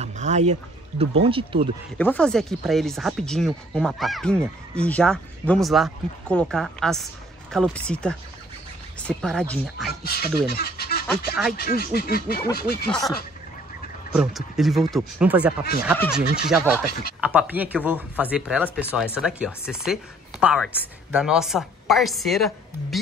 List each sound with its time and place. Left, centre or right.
0.0 s a sound: centre
1.2 s speech: centre
2.0 s speech: centre
10.0 s speech: left
14.1 s speech: centre